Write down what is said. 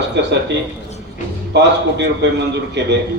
रस्त्यासाठी 5 कोटी रुपये मंजूर केले.